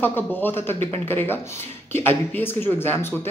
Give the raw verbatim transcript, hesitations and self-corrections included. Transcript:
आपका बहुत हद तक डिपेंड करेगा कि आई B P S के जो एग्जाम्स होते हैं।